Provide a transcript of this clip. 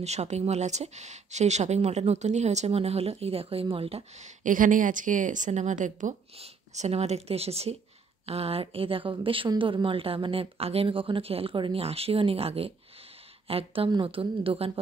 Shopping mall আছে, সেই shopping মলটা নতুনই হয়েছে মনে হলো। এই দেখো এই মলটা, এখানেই আজকে সিনেমা দেখবো, সিনেমা দেখতে এসেছি। আর এই দেখো বেশ সুন্দর মলটা, মানে আগে আমি কখনো খেয়াল করিনি, আসিও নি আগে, একদম নতুন দোকান।